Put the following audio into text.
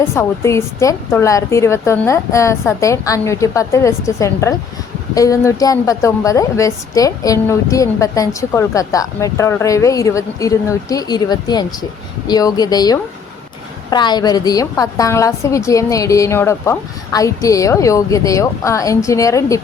South eastern 921, southern 510, west central 759, western 885, Kolkata metro railway 225. യോഗ്യതയും പ്രായപരിധിയും: 10-ാം class വിജയം നേടിയതിനോടൊപ്പം ITIയോ യോഗ്യതയോ engineering.